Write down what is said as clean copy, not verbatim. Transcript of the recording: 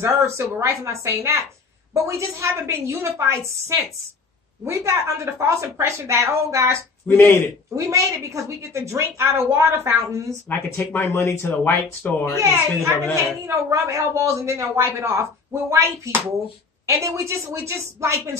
Deserve civil rights. I'm not saying that. But we just haven't been unified since. We got under the false impression that, oh gosh, we made it. We made it because we get to drink out of water fountains. I could take my money to the white store and spend it over there. I can hang, you know, rub elbows and then they'll wipe it off with white people. And then we just like been